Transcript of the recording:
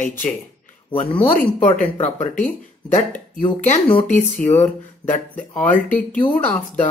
One more important property that you can notice here, that the altitude of the